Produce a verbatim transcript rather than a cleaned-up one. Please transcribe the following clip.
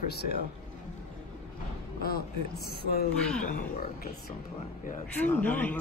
For sale. Well, it's slowly Wow. gonna work at some point. Yeah, it's not How nice.